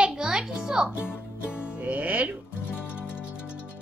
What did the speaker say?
Elegante, só. Sério?